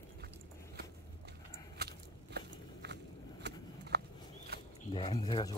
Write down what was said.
냄새가 좋아.